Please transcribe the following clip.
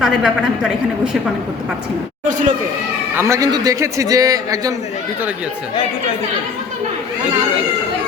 তাদের ব্যাপারে আমি তো আর এখানে বসে কমেন্ট করতে পারছি না। আমরা কিন্তু দেখেছি যে একজন ভিতরে গিয়েছে।